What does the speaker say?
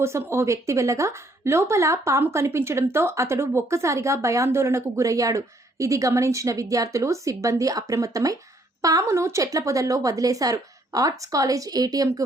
కోసం ఓ వ్యక్తి వెళ్ళగా లోపల పాము కనిపించడంతో అతడు ఒక్కసారిగా భయాందోళనకు గురయ్యాడు. ఇది గమనించిన విద్యార్థులు, సిబ్బంది అప్రమత్తమై పామును చెట్ల పొదల్లో వదిలేశారు. Arts college ఏటీఎంకు.